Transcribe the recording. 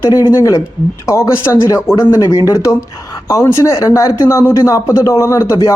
ഇടിഞ്ഞെങ്കിലും August 5-ന് ഉടൻ തന്നെ വീണ്ടെടുത്തു. ഔൺസിന് $2440 വ്യാപാരം.